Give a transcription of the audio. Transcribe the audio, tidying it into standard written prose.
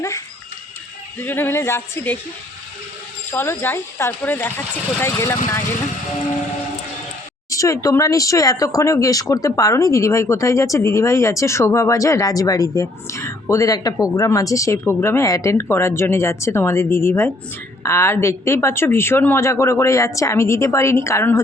দুজনে মিলে যাচ্ছি, দেখি চলো যাই, তারপরে দেখাচ্ছি কোথায় গেলাম না গেলাম। নিশ্চয়ই তোমরা নিশ্চয়ই এতক্ষণেও গেস করতে পারোনি দিদিভাই কোথায় যাচ্ছে। দিদিভাই যাচ্ছে শোভাবাজার রাজবাড়িতে, ওদের একটা প্রোগ্রাম আছে, সেই প্রোগ্রামে অ্যাটেন্ড করার জন্য যাচ্ছে তোমাদের দিদিভাই। আর দেখতেই পাচ্ছ ভীষণ মজা করে করে যাচ্ছে। আমি দিতে পারিনি, কারণ।